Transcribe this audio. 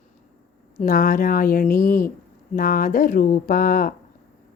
Narayani నాదరూపా.